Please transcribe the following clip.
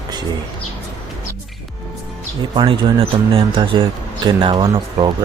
છે. એ પાણી જોઈને તમને એમ થશે કે નાહવાનો પ્રોગ્રામ.